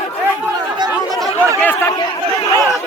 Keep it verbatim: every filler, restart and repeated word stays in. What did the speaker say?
Porque está que.